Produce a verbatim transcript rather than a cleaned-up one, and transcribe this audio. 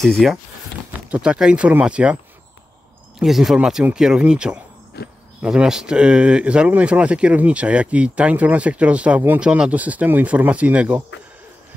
Decyzja, to taka informacja jest informacją kierowniczą. Natomiast y, zarówno informacja kierownicza, jak i ta informacja, która została włączona do systemu informacyjnego.